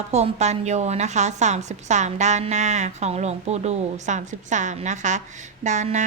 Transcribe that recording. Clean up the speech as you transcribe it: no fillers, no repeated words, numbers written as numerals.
พรหมปัญโยนะคะ33ด้านหน้าของหลวงปู่ดู่33นะคะ ด้านหน้า